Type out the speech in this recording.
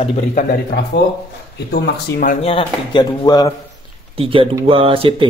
Diberikan dari trafo itu maksimalnya 32 CT.